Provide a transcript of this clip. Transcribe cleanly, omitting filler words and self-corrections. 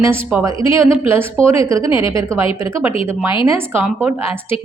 Minus power. இதுலேயே வந்து plus power இருக்கிறதுக்கு நிறைய பேருக்கு வாய்ப்பு இருக்குது. பட் இது மைனஸ் காம்பவுண்ட் ஆஸ்டிக்.